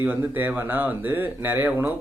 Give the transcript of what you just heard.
வந்து தேவைன்னா வந்து நிறைய உணவு.